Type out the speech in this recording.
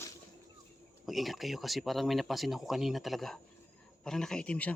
Mag-ingat kayo kasi parang may napansin ako kanina talaga. Parang nakaitim siya.